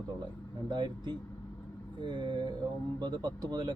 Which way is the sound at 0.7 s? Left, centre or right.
Right.